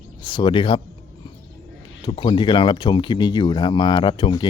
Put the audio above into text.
สวัสดีครับ ทุกคนที่กำลังรับชมคลิปนี้อยู่นะฮะมารับชมเก